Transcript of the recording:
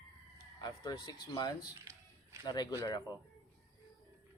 After 6 months, na regular ako.